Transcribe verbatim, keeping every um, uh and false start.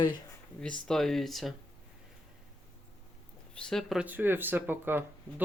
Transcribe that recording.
Відстаюється. Все працює, все поки.